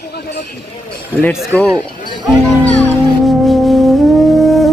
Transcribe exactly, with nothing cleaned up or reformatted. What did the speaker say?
Let's go.